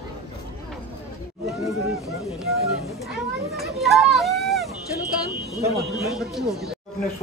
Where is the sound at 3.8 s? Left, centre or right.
Centre.